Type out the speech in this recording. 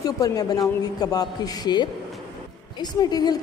के ऊपर मैं बनाऊंगी कबाब की शेप। इस मटेरियल।